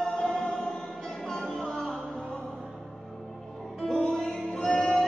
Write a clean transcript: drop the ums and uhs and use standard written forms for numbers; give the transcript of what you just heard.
Mkono wako.